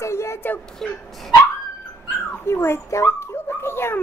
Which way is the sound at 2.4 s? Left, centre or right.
Left.